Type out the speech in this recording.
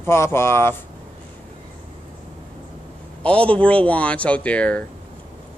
Pop off. All the world wants out there.